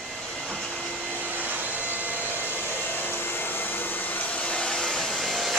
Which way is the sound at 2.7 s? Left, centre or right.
Left.